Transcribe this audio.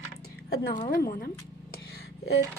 Одного лимона.